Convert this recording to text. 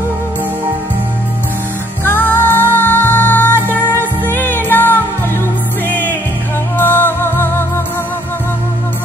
Ka dvrsina lungse kha.